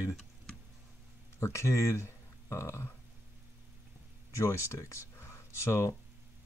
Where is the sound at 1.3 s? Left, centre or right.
Left.